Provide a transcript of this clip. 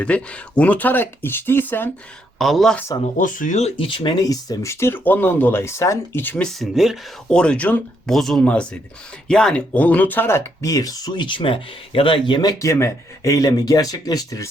Dedi. Unutarak içtiysen Allah sana o suyu içmeni istemiştir. Ondan dolayı sen içmişsindir. Orucun bozulmaz dedi. Yani unutarak bir su içme ya da yemek yeme eylemi gerçekleştirirsen